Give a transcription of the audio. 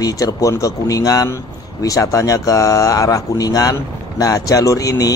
Cirebon ke Kuningan, wisatanya ke arah Kuningan. Nah, jalur ini.